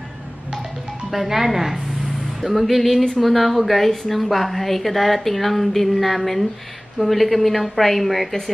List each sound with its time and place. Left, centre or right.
1.1 s a woman's voice: centre